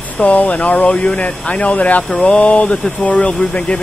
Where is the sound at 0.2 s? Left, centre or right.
Left.